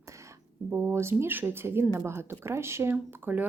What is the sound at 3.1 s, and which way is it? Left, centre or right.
Speech, right.